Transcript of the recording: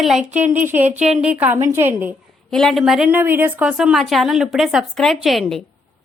Like చేయండి, share చేయండి, comment చేయండి. ఇలాంటి మరెన్నో వీడియోస్ కోసం మా ఛానల్ ఇప్పుడే సబ్స్క్రైబ్ చేయండి.